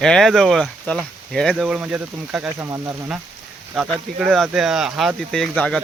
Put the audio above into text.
हेळ्याजवळ. चला, हेळ्याजवळ म्हणजे आता तुमका काय समजणार म्हणा. आता तिकडे आता हा तिथे एक जागा.